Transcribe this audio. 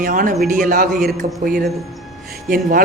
விடியலாக இருக்கப் போகிறது. என்.